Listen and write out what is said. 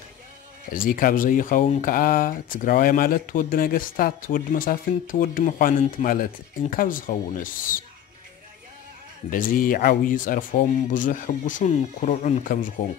እዚ ካብ ዘይኸውን ከኣ ትግራዋይ ማለት ወዲ ነገስታት፣ ወዲ መሳፍንቲ፣ ወዲ መኳንንት ማለት እንካብ ዝኸውንስ፣ በዚ ዓብዪ ጸርፎም ብዙሕ ሕጉሱን ኩሩዕን ከም ዝኾንኩ።